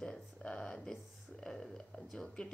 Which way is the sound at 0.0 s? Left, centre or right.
Centre.